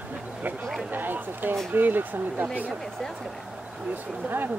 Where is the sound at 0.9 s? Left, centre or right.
Right.